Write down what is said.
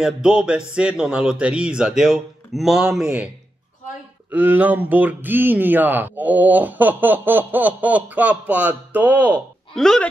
Je dobesedno na loteriji zadel. Mami. Kaj? Lamborghinija. Oh, kaj pa to? Lude.